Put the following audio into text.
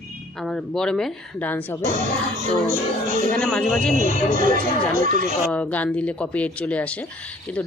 আমার বড় মেয়ের ডান্স হবে। তো এখানে মাঝে মাঝে মিউট করে দিয়েছি, জানো তো যে গান দিলে কপিরাইট চলে আসে, কিন্তু।